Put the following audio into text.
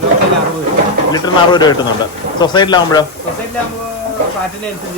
ലോക്കലിൽ 60 രൂപ. ലിറ്ററിന് 60 രൂപ കിട്ടുന്നുണ്ട്. സൊസൈറ്റിയിലാവുമ്പോഴോ? സൊസൈറ്റിയിലാകുമ്പോൾ ഫാറ്റിനെ അനുസരിച്ച്.